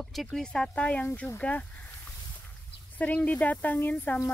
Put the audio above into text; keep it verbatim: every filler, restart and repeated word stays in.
Objek wisata yang juga sering didatangin sama.